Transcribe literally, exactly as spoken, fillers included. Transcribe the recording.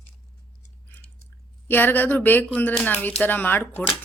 ಯಾರಿಗಾದ್ರೂ ಬೇಕು ಅಂದರೆ ನಾವು ಈ ಥರ ಮಾಡಿಕೊಡ್ತೀವಿ.